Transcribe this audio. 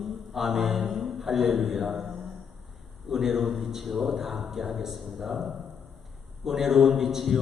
아멘. 할렐루야. 은혜로운 빛이여 다 함께 하겠습니다. 은혜로운 빛이여.